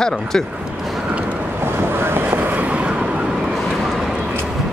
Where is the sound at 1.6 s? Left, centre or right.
Right.